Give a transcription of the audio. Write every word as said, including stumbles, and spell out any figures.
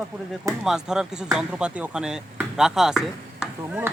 তারপরে দেখুন মাছ ধরার কিছু যন্ত্রপাতি ওখানে রাখা আছে। তো মূলত।